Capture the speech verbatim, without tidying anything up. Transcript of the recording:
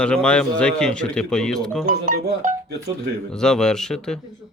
Нажимаємо "Закінчити поїздку". Кожна доба п'ятсот гривень. Завершити.